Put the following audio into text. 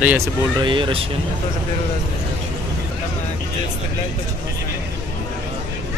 ऐसे बोल रही है रशियन। Тоже первый раз вижу. Там, где стреляют, точно не знаю.